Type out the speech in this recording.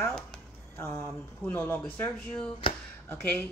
Out, who no longer serves you, okay?